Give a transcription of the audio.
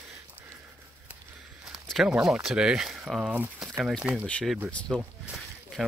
It's kind of warm out today. It's kind of nice being in the shade, but it's still kind